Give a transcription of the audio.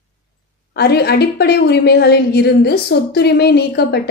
அடிப்படை உரிமைகளில் இருந்து சொத்துரிமை நீக்கப்பட்ட.